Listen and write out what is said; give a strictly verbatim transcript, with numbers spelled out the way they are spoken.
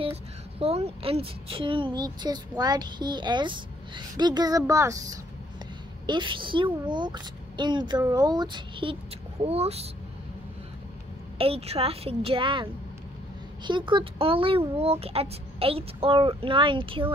Long and two meters wide. He is big as a bus. If he walked in the road, he'd cause a traffic jam. He could only walk at eight or nine kilometers.